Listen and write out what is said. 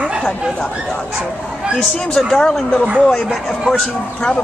Time to adopt a dog. So he seems a darling little boy, but of course he probably